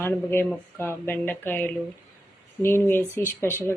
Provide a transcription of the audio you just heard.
ఆనపకాయ ముక్క, బెండకాయలు నేను వేసి స్పెషల్.